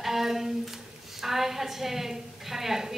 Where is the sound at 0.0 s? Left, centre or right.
Centre.